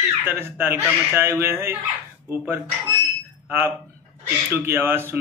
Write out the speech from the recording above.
इस तरह से तहलका मचाए हुए हैं। ऊपर आप किट्टू की आवाज़ सुन।